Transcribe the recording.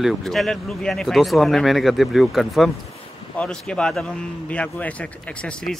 Stellar blue भैया ने तो दोस्तों मैंने कर दिया ब्लू कंफर्म। और उसके बाद अब हम भैया को एक्सेसरीज।